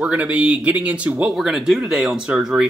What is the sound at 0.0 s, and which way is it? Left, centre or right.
Speech, centre.